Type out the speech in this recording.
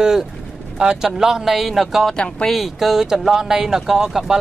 ចន្លោះនៃនគរទាំងពីរ គឺចន្លោះនៃនគរកបិល។